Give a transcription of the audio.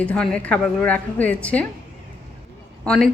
ধরনের খাবারগুলো রাখা হয়েছে। অনেক।